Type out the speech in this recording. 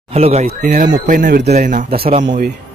Hello guys, ఈ నెల 30న విడుదలైన దసరా మూవీ.